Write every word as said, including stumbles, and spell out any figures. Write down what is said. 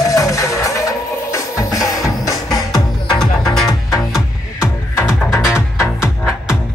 (no speech)